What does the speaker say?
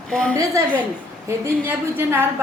কন্ডে যাবেন সেদিন ইয়া বুঝছেন আর।